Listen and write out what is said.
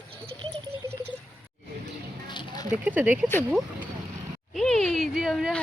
দেখেছো দেখেছো বু? এই যে আমরা।